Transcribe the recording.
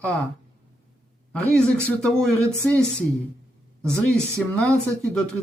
А. Ризик світової рецесії зріс з 17 до